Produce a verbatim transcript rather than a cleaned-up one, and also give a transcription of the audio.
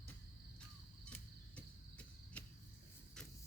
(no speech)